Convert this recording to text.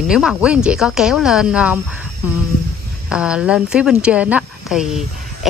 Nếu mà quý anh chị có kéo lên phía bên trên á thì.